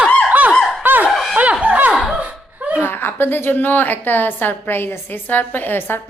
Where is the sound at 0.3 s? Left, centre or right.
Right.